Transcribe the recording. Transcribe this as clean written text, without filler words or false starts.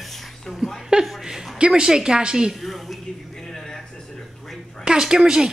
Give him a shake, Cashy. Cash, give him a shake.